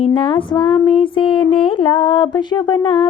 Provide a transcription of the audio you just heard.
ના સ્વામી છે ને લાભ શુભના.